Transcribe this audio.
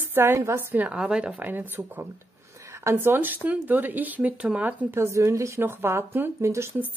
Sein, was für eine Arbeit auf einen zukommt. Ansonsten würde ich mit Tomaten persönlich noch warten, mindestens.